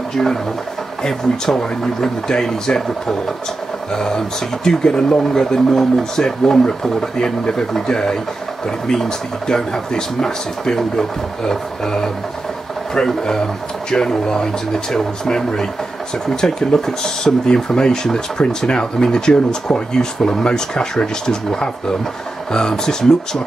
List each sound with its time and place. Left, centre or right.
0.1 s speech: centre